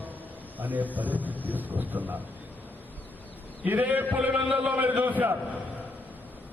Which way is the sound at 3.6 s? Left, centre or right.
Right.